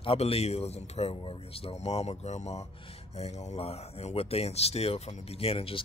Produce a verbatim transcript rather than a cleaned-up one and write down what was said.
I believe it was them prayer warriors, though. Mama, grandma, I ain't gonna lie. And what they instilled from the beginning just